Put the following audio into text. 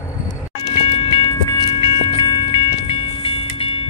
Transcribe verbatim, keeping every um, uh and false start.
(no speech)